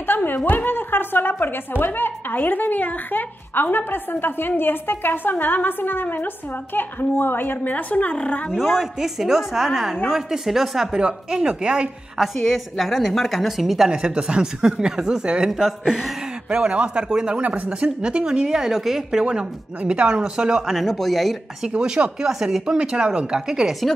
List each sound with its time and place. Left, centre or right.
0.0 s a sound: left
0.5 s a woman's voice: left
8.5 s speech: centre
12.2 s a woman's voice: centre
13.9 s speech: centre
16.5 s speech: right
17.4 s speech: right; by 19.2 s centre
19.2 s speech: right
20.8 s a woman's voice: centre
21.7 s speech: centre
22.8 s speech: right